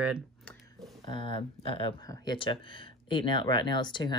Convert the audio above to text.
Uh-oh, I hit you. Eating out right now is 200.